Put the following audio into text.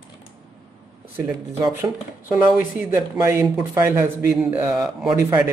Select this option. So now we see that my input file has been modified.